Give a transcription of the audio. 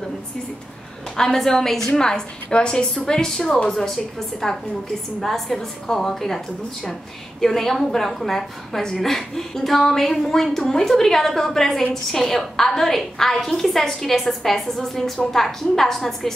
Muito esquisito. Ai, mas eu amei demais. Eu achei super estiloso. Eu achei que você tá com um look assim básico, aí você coloca e dá todo um tchan. E eu nem amo branco, né? Imagina. Então eu amei muito, muito obrigada pelo presente, Shein. Eu adorei. Ai, quem quiser adquirir essas peças, os links vão estar aqui embaixo na descrição.